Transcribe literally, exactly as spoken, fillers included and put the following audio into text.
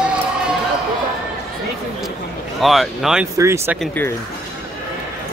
All right, nine three, second period.